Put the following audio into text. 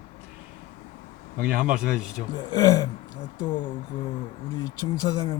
형님 한 말씀 해주시죠. 네, 또 그 우리 정 사장의.